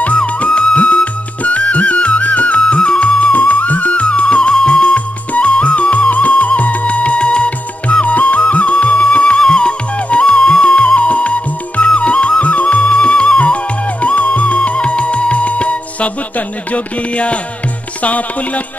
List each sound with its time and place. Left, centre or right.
0.5 s music: left
1.4 s music: left
2.6 s music: left